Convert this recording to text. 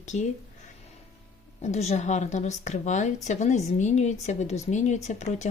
Які дуже гарно розкриваються, вони змінюються, видозмінюються протягом.